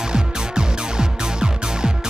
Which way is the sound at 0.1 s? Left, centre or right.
Centre.